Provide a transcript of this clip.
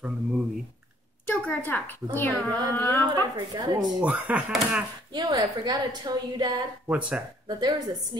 From the movie. Joker attack. Oh my god, you know what I forgot to Whoa. You know what I forgot to tell you, Dad? What's that? That there was a